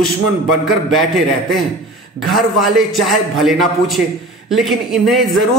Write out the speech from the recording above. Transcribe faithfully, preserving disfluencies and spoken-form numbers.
दुश्मन बनकर बैठे रहते हैं। घर वाले चाहे भले ना पूछे, लेकिन इन्हें जरूर।